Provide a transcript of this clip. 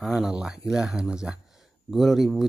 Allah, ilaaha nasah. Glory.